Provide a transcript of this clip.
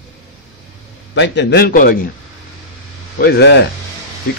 Tá entendendo, coleguinha? Pois é. Fica.